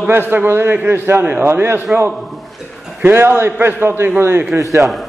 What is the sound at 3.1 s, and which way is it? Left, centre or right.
A man's voice, right.